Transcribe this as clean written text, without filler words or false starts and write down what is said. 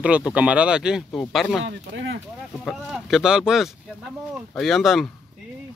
Otro tu camarada aquí, tu parna. Mi pareja. ¿Qué tal, pues? Aquí andamos. Ahí andan. Sí.